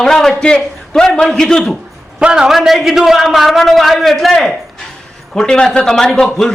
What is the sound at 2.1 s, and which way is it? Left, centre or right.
Speech, centre.